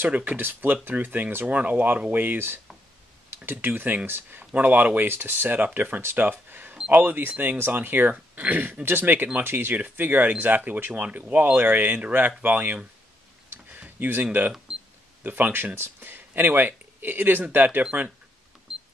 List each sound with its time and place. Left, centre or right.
0.0 s speech: right
0.4 s speech: right
8.8 s speech: right
13.7 s a sound: right
13.9 s speech: right